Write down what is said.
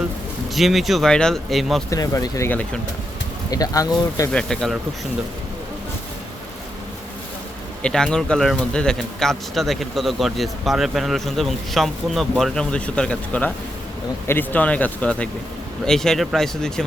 Jimmy Choo viral এই মসলিনের বাড়ি শাড়ি কালেকশনটা। এটা আঙুর টাইপের একটা কালার, খুব সুন্দর। এটা আঙুর কালারের মধ্যে দেখেন কাজটা দেখেন কত গর্জিয়াস, পাড়ের প্যানেলও সুন্দর এবং সম্পূর্ণ বডিটার মধ্যে সুতার কাজ করা এবং এডিস্টনের কাজ করা থাকবে। এই শাড়িটার প্রাইসও দিচ্ছি।